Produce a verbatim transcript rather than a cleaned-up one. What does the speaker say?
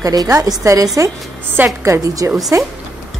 करेगा। इस तरह से सेट कर दीजिए उसे।